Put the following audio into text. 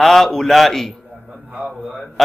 Haula'i.